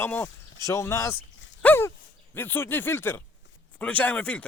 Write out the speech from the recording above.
Тому, що в нас відсутній фільтр. Включаємо фільтр.